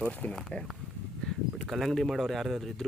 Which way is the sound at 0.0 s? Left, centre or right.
Centre.